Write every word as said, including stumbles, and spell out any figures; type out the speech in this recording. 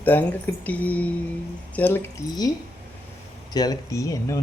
தங்கக்குட்டி, செல்லக்குட்டி, செல்லக்குட்டி, என்ன?